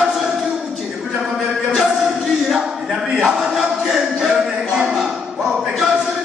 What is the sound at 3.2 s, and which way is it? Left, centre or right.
Music, centre.